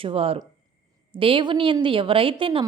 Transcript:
వారు. దేవుని యందు ఎవరైతే